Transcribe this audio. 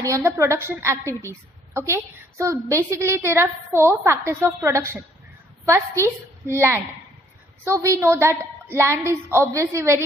On the production activities. Okay, so basically there are four factors of production. First is land. So we know that land is obviously very